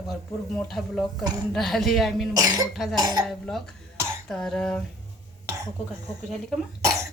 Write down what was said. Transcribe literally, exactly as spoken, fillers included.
भरपूर मोठा ब्लॉग करून राहिली, I mean मोठा झालेला आहे ब्लॉग. तर खोको का खोको झाली का मग?